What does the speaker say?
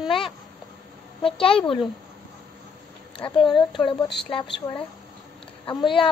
मैं क्या ही बोलूँ। यहाँ पे मतलब थोड़े बहुत स्लैब्स पड़े। अब मुझे यहाँ।